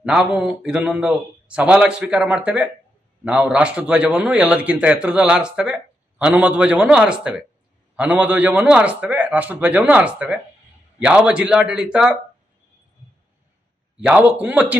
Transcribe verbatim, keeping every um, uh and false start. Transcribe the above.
ನಾವು ಇದನ್ನೊಂದು ಸವಾಲಾಗಿ ಸ್ವೀಕಾರ ಮಾಡ್ತೇವೆ. ನಾವು ರಾಷ್ಟ್ರಧ್ವಜವನ್ನು ಎಲ್ಲದಕ್ಕಿಂತ ಎತ್ತರದಲ್ಲಿ ಹಾರಿಸ್ತೇವೆ, ಹನುಮ ಧ್ವಜವನ್ನು ಹಾರಿಸ್ತೇವೆ, ಹನುಮ ಧ್ವಜವನ್ನು ಹಾರಿಸ್ತೇವೆ, ರಾಷ್ಟ್ರಧ್ವಜವನ್ನು ಹಾರಿಸ್ತೇವೆ. ಯಾವ ಜಿಲ್ಲಾಡಳಿತ ಯಾವ ಕುಮ್ಮಕ್ಕಿನ.